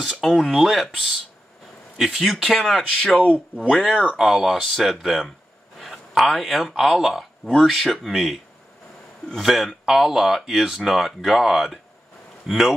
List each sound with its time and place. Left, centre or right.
0.0 s speech: centre
3.3 s speech: right
3.7 s speech: centre
5.8 s a sound: centre
6.8 s speech: centre
9.4 s speech: centre